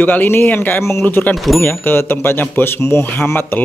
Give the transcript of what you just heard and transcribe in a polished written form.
Kali ini NKM meluncurkan burung ya ke tempatnya Bos Muhammad.